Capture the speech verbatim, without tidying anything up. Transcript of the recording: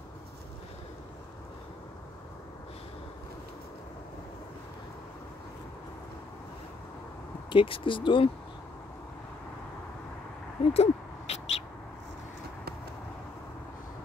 Kiekjes doen. Kom.